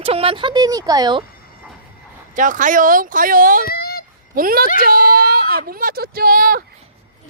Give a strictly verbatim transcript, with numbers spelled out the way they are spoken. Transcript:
척만 하드니까요. 자, 과연, 과연. 못 넣었죠? 아, 못 맞췄죠?